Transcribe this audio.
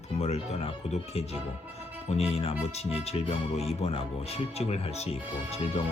부모를 떠나 고독해지고 본인이나 모친이 질병으로 입원하고 실직을 할 수 있고 질병으로.